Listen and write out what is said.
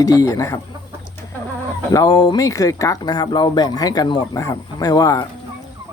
ดีๆนะครับ เราไม่เคยกักนะครับ เราแบ่งให้กันหมดนะครับ ไม่ว่า